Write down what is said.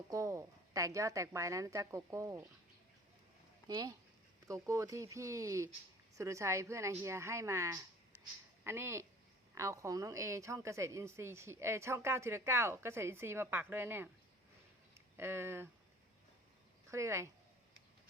โก้ แตกยอดแตกใบแล้วนะจ๊ะโกโก้ นี่โกโก้ที่พี่สุรชัยเพื่อนอาเฮียให้มา อันนี้เอาของน้องเอช่องเกษตรอินทรีย์เอช่อง9ทีละ9เกษตรอินทรีย์มาปักด้วยเนี่ย เออเขาเรียกอะไร